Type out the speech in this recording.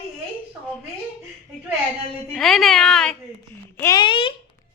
এই সবে একটু অ্যানালিটিক্স। এই নে আয়। এই।